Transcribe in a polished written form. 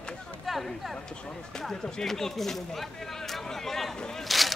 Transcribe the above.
Quanto sono? Dietro.